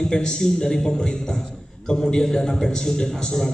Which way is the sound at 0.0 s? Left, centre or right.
Centre.